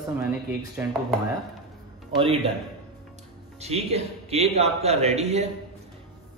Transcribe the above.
मैंने cake stand को घुमाया और ये डन। ठीक है, केक आपका रेडी है।